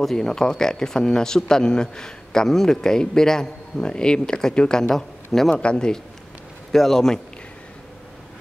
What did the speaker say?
Thì nó có cả cái phần sút tần cắm được cái pedal mà em chắc là chưa cần đâu, nếu mà cần thì cứ alo mình.